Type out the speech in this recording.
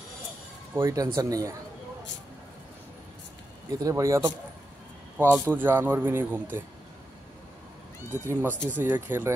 कोई टेंशन नहीं है। इतने बढ़िया तो पालतू जानवर भी नहीं घूमते जितनी मस्ती से ये खेल रहे हैं।